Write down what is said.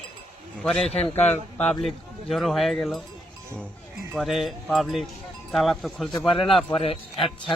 পরে এখানকার পাবলিক জড়ো হয়ে গেল। পরে পাবলিক তালা তো খুলতে পারে না, পরে হেড স্যার।